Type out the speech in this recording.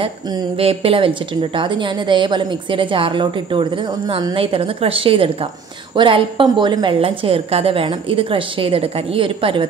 വേപ്പില വലിച്ചിട്ടുണ്ട് കേട്ടോ. അത് ഞാൻ ഇതേപോലെ മിക്സിയുടെ ജാറിലോട്ട് ഇട്ട് കൊടുത്തിട്ട് ഒന്ന് നന്നായി തന്നെ ഒന്ന് ക്രഷ് ചെയ്തെടുക്കാം. ഒരല്പം പോലും വെള്ളം ചേർക്കാതെ വേണം ഇത് ക്രഷ് ചെയ്തെടുക്കാൻ. ഈ ഒരു പരുവത്തിൽ.